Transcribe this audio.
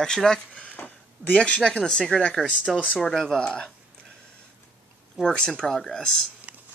Extra deck. The extra deck and the Synchro deck are still sort of works in progress.